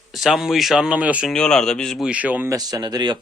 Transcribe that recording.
Sen bu işi anlamıyorsun diyorlar da biz bu işi 15 senedir yapıyoruz.